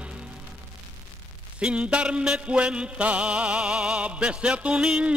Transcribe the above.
Sin darme cuenta, besé a tu niña.